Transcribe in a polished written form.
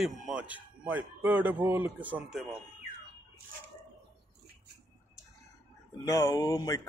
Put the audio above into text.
Much, my beautiful chrysanthemum. Now my